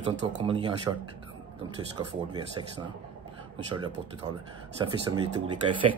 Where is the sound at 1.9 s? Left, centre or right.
Centre.